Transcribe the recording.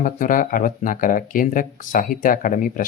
1964ರ ಕೇಂದ್ರ ಸಾಹಿತ್ಯ ಅಕಾಡೆಮಿ.